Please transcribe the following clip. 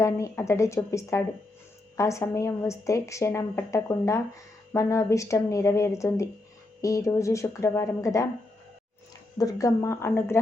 అతడే చూపిస్తాడు. ఆ సమయం వస్తే క్షణం పట్టకుండా మనోభీష్టం నెరవేరుతుంది. ఈరోజు శుక్రవారం కదా. దుర్గమ్మ అనుగ్రహం.